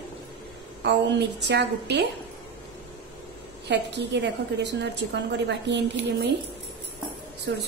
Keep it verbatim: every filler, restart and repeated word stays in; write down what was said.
ଆଉ ମିର୍ଚା ଗୁଟେ। ହେତ୍କି କେ ଦେଖ, କେତେ ସୁନ୍ଦର ଚିକନ କରି ବାଟି ଆଣିଥିଲି ମୁଇଁ। ସୋରିଷ।